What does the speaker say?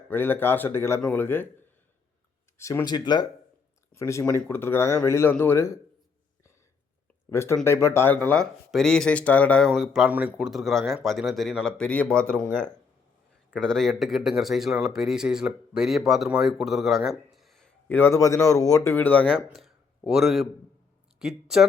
வெளியில் கார் ஷெட்டுக்கு எல்லாமே உங்களுக்கு சிமெண்ட் ஷீட்டில் ஃபினிஷிங் பண்ணி கொடுத்துருக்குறாங்க. வெளியில் வந்து ஒரு வெஸ்டர்ன் டைப்பில் டாய்லெட்டெல்லாம் பெரிய சைஸ் டாய்லெட்டாகவே உங்களுக்கு பிளான் பண்ணி கொடுத்துருக்குறாங்க. பார்த்தீங்கன்னா தெரியும், நல்லா பெரிய பாத்ரூமுங்க. கிட்டத்தட்ட 8க்கு 8ங்கிற சைஸில் நல்லா பெரிய சைஸில் பெரிய பாத்ரூமாகவே கொடுத்துருக்குறாங்க. இது வந்து பார்த்திங்கன்னா ஒரு ஓட்டு வீடு தாங்க. ஒரு கிச்சன்.